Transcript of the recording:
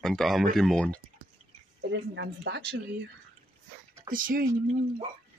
Und da haben wir den Mond. Der ist den ganzen Tag schon hier. Der schöne Mond.